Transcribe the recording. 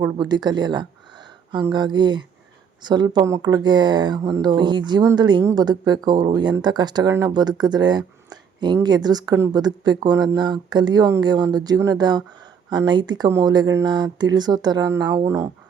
ಬುದ್ಧಿ ಕಲಿಯಲ್ಲ. ಹಾಗಾಗಿ ಸ್ವಲ್ಪ ಮಕ್ಳಿಗೆ ಒಂದು ಈ ಜೀವನದಲ್ಲಿ ಹೆಂಗೆ ಬದುಕಬೇಕು, ಅವರು ಎಂಥ ಕಷ್ಟಗಳನ್ನ ಬದುಕಿದ್ರೆ ಹೆಂಗೆ ಎದುರಿಸ್ಕೊಂಡು ಬದುಕಬೇಕು ಅನ್ನೋದನ್ನ ಕಲಿಯೋ ಹಂಗೆ ಒಂದು ಜೀವನದ ಆ ನೈತಿಕ ಮೌಲ್ಯಗಳನ್ನ ತಿಳಿಸೋ ಥರ ನಾವು.